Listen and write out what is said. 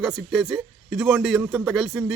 సిట్టేసి ఇదిగోండి ఇంత కలిసింది.